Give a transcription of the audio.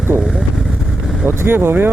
어떻게 보면.